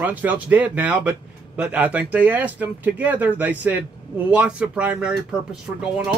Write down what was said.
Rumsfeld's dead now, but I think they asked them together. They said, what's the primary purpose for going